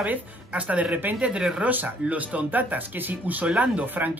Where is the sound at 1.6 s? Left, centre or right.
Right.